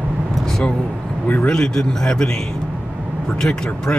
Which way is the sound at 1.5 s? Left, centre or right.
Centre.